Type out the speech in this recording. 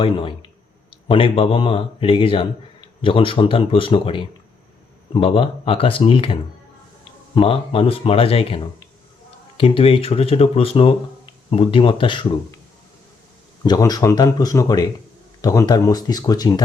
নয়। অনেক বাবা মা রেগে যান যখন সন্তান প্রশ্ন করে, বাবা, আকাশ নীল কেন? মা, মানুষ মারা যায় কেন? কিন্তু এই ছোট ছোট প্রশ্ন বুদ্ধিমত্তার শুরু। যখন সন্তান প্রশ্ন করে, তখন তার মস্তিষ্ক চিন্তা।